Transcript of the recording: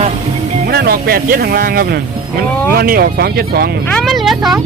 มันนั่นออก87ข้างล่างครับนั่นมันงวดนี้ออก272 อ้าวมันเหลือสอง